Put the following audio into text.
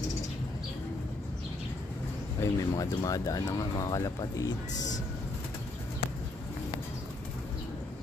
Ay, may mga dumadaan na nga mga kalapatids.